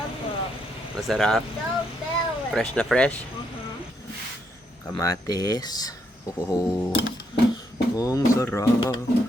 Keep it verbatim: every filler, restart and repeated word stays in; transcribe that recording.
Masarap. Fresh na fresh. Kamatis. Oh, ang sarap.